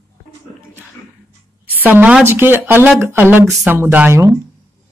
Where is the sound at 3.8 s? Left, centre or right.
Right.